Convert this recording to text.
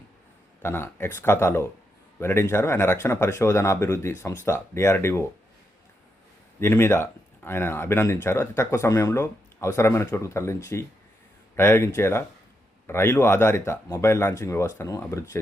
తన ఎక్స్ ఖాతాలో వెల్లడించారు. ఆయన రక్షణ పరిశోధనాభివృద్ధి సంస్థ డిఆర్డిఓ దీని మీద ఆయన అభినందించారు. అతి తక్కువ సమయంలో అవసరమైన చోటుకు తరలించి ప్రయోగించేలా రైలు ఆధారిత మొబైల్ లాంచింగ్ వ్యవస్థను అభివృద్ధి.